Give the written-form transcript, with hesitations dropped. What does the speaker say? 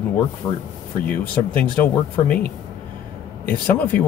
Work for you. Some things don't work for me. If some of you